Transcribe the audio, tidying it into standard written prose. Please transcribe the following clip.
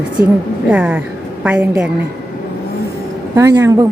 สิ่ง ป้ายแดงๆ นี่ มาย่างเบิ่ง